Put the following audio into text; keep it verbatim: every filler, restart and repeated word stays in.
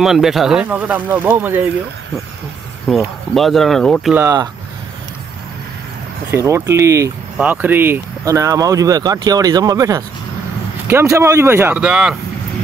મહેમાન બેઠા છે. બહુ મજા આવી ગયો. બાજરાના રોટલા, પછી રોટલી, ભાખરી અને આ માવજીભાઈ કાઠિયાવાડી જમવા બેઠા છે. કેમ છે માવજીભાઈ? જોરદાર.